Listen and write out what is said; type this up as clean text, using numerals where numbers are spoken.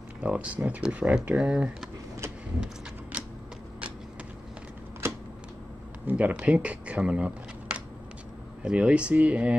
Alex Smith refractor. We got a pink coming up. Eddie Lacy.